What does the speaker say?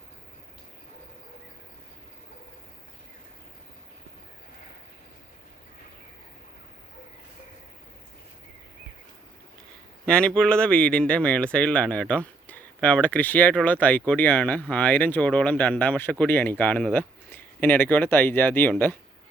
ഞാനിപ്പോൾ ഉള്ളത് വീടിന്റെ മേൾ സൈഡിലാണ് കേട്ടോ. അപ്പോൾ അവിടെ കൃഷിയായിട്ടുള്ള തൈക്കൊടിയാണ്. 1000 ചോടോളം രണ്ടാം വർഷക്കൊടിയാണ് ഈ കാണുന്നത്. പിന്നെ ഇടയ്ക്കൂടെ തൈജാതിയുണ്ട്.